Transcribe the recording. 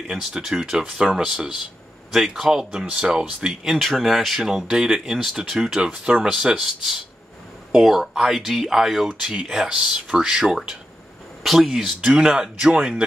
Institute of Thermoses. They called themselves the International Data Institute of Thermicists, or IDIOTS for short. Please do not join the